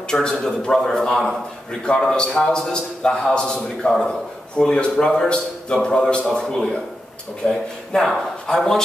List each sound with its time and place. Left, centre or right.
0.1 s a man's voice: centre